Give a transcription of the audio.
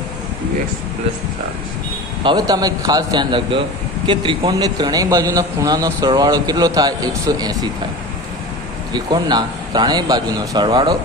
2x plus 40. હવે તમે ખાસ ધ્યાન રાખજો કે ત્રિકોણની ત્રણેય બાજુના ખૂણાનો સરવાળો કેટલો થાય? 180 થાય. ત્રિકોણના ત્રણેય બાજુનો સરવાળો.